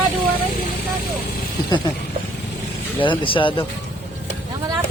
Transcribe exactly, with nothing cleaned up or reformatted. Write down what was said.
Waray delikado. Garantisado.